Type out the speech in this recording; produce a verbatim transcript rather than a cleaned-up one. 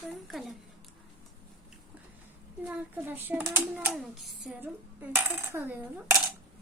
Kalem. Şimdi arkadaşlar, ben bunu almak istiyorum. Yani tek alıyorum.